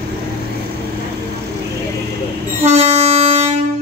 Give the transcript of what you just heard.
(no speech)